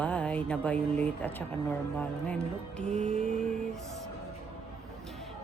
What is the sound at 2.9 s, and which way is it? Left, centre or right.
Music, right.